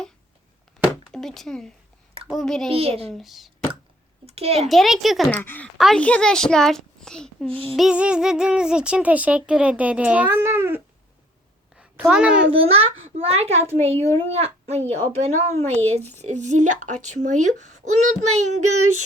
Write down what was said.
Bütün. Bu birinci Bir. yerimiz. İki. Gerek yok ona. Arkadaşlar, bizi izlediğiniz için teşekkür ederiz. Tuana'nın Tuana'nın kanalına like atmayı, yorum yapmayı, abone olmayı, zili açmayı unutmayın. Görüşürüz.